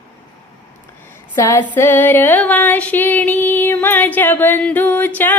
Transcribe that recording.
सासरवाशिणी माझ्या बंधूच्या.